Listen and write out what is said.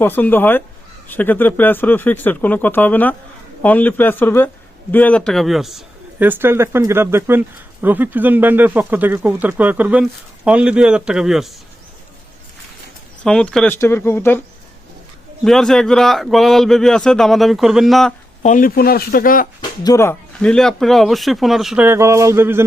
পছন্দ হয় সেক্ষেত্রে প্রাইস পড়বে ফিক্সড, কোনো কথা হবে না। অনলি প্রাইস পড়বে 2000 টাকা ভিউয়ার্স। স্টাইল দেখবেন, গ্রাফ দেখবেন, রফিক পিজন ব্র্যান্ডের পক্ষ থেকে কবুতর ক্রয় করবেন, অনলি 2000 টাকা ভিউয়ার্স। চমৎকার স্টেপের কবুতর ভিউয়ার্স। এক জোড়া গলালাল বেবি আছে, দামাদামি করবেন না, অনলি 1500 টাকা জোড়া। নিলে আপনারা অবশ্যই 1500 টাকা গলালাল বেবি।